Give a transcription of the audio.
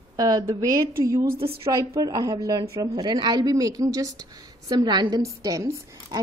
The way to use the striper I have learned from her, and I'll be making just some random stems.